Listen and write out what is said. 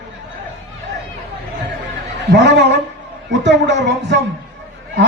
வடவாளம் உத்தமுடார் வம்சம்.